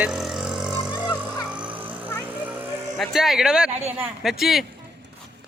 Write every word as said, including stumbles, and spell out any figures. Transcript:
नच्चा, इकडे बघ नच्ची.